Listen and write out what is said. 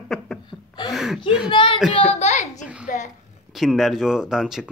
Kinder Joe'dan çıktı. Kinder Joe'dan çıkmış.